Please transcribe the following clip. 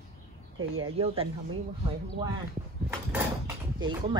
Thì vô tình hồi hôm qua chị của mình.